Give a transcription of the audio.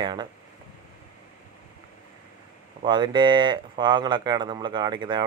അപ്പോൾ അതിന്റെ ഭാഗങ്ങളൊക്കെയാണ് നമ്മൾ കാണിക്കുന്നത്.